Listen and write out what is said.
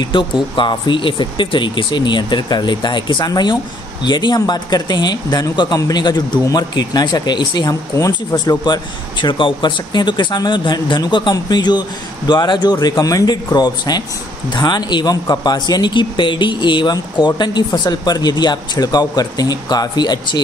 कीटों को काफ़ी इफेक्टिव तरीके से नियंत्रित कर लेता है। किसान भाइयों, यदि हम बात करते हैं धनुका कंपनी का जो डोमर कीटनाशक है, इसे हम कौन सी फसलों पर छिड़काव कर सकते हैं, तो किसान भाइयों धनुका कंपनी जो द्वारा जो रिकमेंडेड क्रॉप्स हैं, धान एवं कपास यानी कि पैडी एवं कॉटन की फसल पर यदि आप छिड़काव करते हैं, काफ़ी अच्छे।